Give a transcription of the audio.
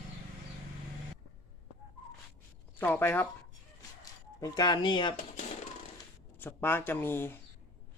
ต่อไปครับ เป็นการนี่ครับ spark จะมี